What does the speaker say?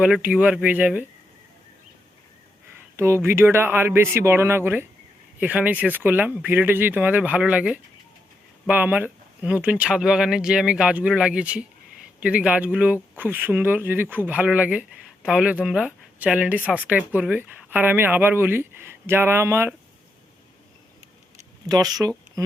ভালো টিউবার পেয়ে যাবে। তো ভিডিওটা আর বেশি বড় না করে এখানেই শেষ করলাম। ভিডিওটা যদি তোমাদের ভালো লাগে বা আমার নতুন ছাদ বাগানে যে আমি গাছগুলো লাগিয়েছি, যদি গাছগুলো খুব সুন্দর, যদি খুব ভালো লাগে, তাহলে তোমরা চ্যানেলটি সাবস্ক্রাইব করবে। আর আমি আবার বলি, যারা আমার দর্শক।